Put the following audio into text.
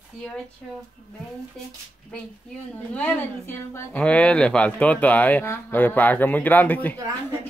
18, 20, 21, 9 le hicieron falta. Le faltó todavía. Lo que pasa es que es muy grande. Muy grande.